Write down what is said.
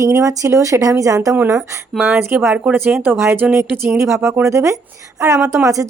চিংড়ি মাছ ছিল সেটা আমি জানতামও না, মা আজকে বার করেছে। তো ভাইয়ের জন্য একটু চিংড়ি ভাপা করে দেবে, আর আমার তো মাছের।